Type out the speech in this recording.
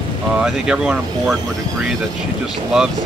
I think everyone on board would agree that she just loves